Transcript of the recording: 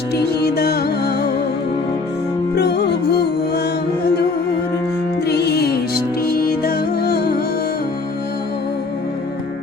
দাও প্রভু, আলোর দৃষ্টি দাও।